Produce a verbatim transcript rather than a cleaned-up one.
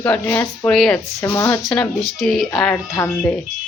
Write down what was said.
Continuous পড়ে যাচ্ছে, মনে হচ্ছে না বৃষ্টি আর থামবে।